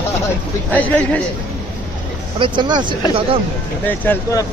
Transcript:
अबे चलना, बताता हूँ। अबे चल।